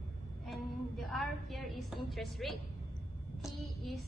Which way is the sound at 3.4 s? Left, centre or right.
Centre.